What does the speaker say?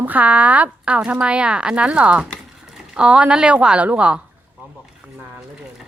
ครับอ้าวทำไมอ่ะ อันนั้นเหรอ อ๋อ อันนั้นเร็วกว่าเหรอลูกเหรอ พร้อมบอกนานเหลือเกิน